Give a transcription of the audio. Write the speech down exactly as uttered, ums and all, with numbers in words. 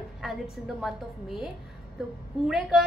And it's in the month of May. तो Pune.